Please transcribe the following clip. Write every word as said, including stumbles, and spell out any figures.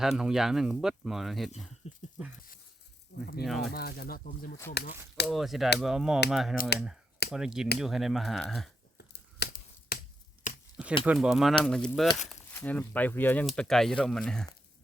ท่านของยางนั่นก็เบิดหมอนั่นเฮ็ด พี่น้อง มาจะเนาะต้มจะมาต้มเนาะ โอ้เสียดายบ่เอาหม้อมาพี่น้องเอ้ยนะพอได้กินอยู่ภายในมหา เห็นเพิ่นบอกมานำกันจิเบ้อยังไปผู้เดียวยังไปไกลอยู่ดอกมันเนี่ย